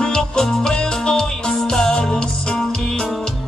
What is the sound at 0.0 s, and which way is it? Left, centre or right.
Music, centre.